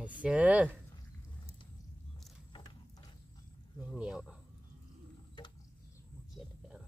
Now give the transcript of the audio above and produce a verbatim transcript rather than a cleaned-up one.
เชื่อ เหนียว เขียนไปเอา